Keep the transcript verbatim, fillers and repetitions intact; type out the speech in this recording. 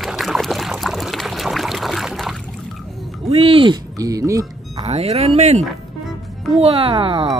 Wih, ini Iron Man. Wow.